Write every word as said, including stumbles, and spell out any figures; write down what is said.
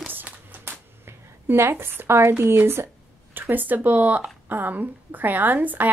Next are these twistable um, crayons. I